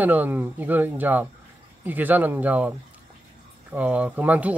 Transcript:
이거 이제 이 계좌는 이제 그만두고.